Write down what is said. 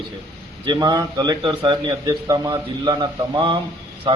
છે, જેમાં કલેક્ટર સાહેબની અધ્યક્ષતામાં જિલ્લાના તમામ